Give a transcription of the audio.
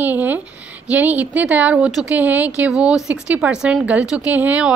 हैं, यानी इतने तैयार हो चुके हैं कि वो 60% गल चुके हैं। और।